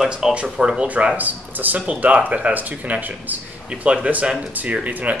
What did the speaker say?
Ultraportable drives. It's a simple dock that has two connections. You plug this end to your Ethernet